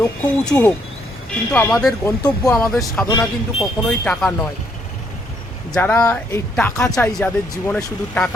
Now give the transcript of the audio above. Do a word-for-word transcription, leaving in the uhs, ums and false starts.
লক্ষ্য উঁচু হোক, কিন্তু আমাদের গন্তব্য, আমাদের সাধনা কিন্তু কখনোই টাকা নয়। যারা এই টাকা চাই, যাদের জীবনে শুধু টাকা।